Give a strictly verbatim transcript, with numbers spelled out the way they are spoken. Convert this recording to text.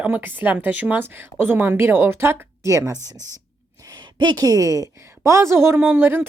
Ama ksilem taşımaz. O zaman bire ortak diyemezsiniz. Peki bazı hormonların